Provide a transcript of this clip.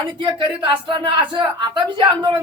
आणि ते करीत असताना असं आता बी जे आंदोलन.